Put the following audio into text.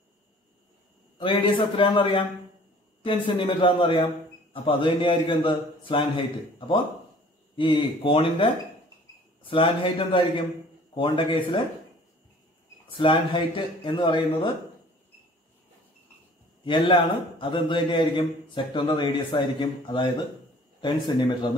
Radius എത്രയാണെന്നറിയാം, 10 centimetre ആണെന്നറിയാം. അപ്പൊ അത് തന്നെയായിരിക്കും എന്ത്? Slant height. അപ്പോൾ ഈ കോണിന്റെ സ്ലാന്റ് ഹൈറ്റ് എന്തായിരിക്കും? കോണിന്റെ കേസിൽ സ്ലാന്റ് ഹൈറ്റ് എന്ന് പറയുന്നത് എൽ ആണ്. അതെന്ത് തന്നെയായിരിക്കും? സെക്ടറിന്റെ റേഡിയസ് ആയിരിക്കും, അതായത് 10 സെന്റിമീറ്റർ.